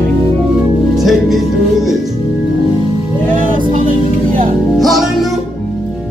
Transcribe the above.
Take me through this. Yes, hallelujah. Hallelujah.